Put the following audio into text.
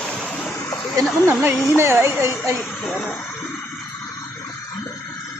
Ay, anak man na, hinay, ay, ay, ay, ano.